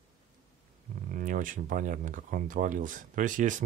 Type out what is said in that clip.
Не очень понятно, как он отвалился. То есть есть.